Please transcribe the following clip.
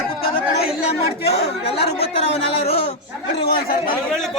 ಇಲ್ಲೇ ಮಾಡ್ತೀವಿ, ಎಲ್ಲಾರು ಬರ್ತಾರ ಅವನ್ನೆಲ್ಲರೂ. ನೋಡ್ರಿ ಒಂದ್ ಸರ್ಕಾರ.